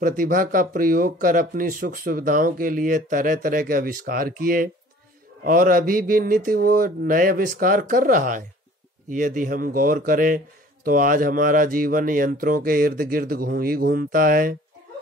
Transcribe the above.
प्रतिभा का प्रयोग कर अपनी सुख सुविधाओं के लिए तरह तरह के आविष्कार किए और अभी भी नित्य वो नए आविष्कार कर रहा है। यदि हम गौर करें तो आज हमारा जीवन यंत्रों के इर्द गिर्द ही घूमता है।